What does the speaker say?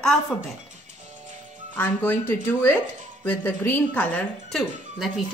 Alphabet. I'm going to do it with the green color too. Let me